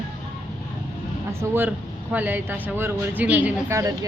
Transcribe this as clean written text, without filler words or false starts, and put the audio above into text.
असं वर खोल्या आहेत, अशा वर वर जिनं जिनं काढत.